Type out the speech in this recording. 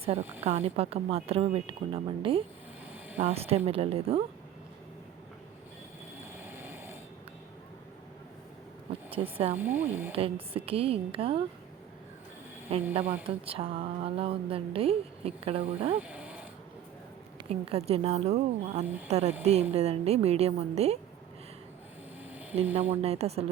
ఈసారి ఒక కాణిపాకం మాత్రమే పెట్టుకున్నామండి. లాస్ట్ టైం వెళ్ళలేదు. వచ్చేసాము ఎంట్రన్స్కి. ఇంకా ఎండ మాత్రం చాలా ఉందండి ఇక్కడ కూడా. ఇంకా జనాలు అంత రద్దీ ఏం లేదండి, మీడియం ఉంది. నిన్న మొన్న అయితే అసలు.